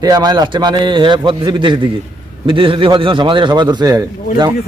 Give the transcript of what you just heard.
মানে লাস্টে মানে হে ফত দিছে বিদেশের দিকে, বিদেশের দিকে ফত দিছে, সমাজের সবাই ধরছে।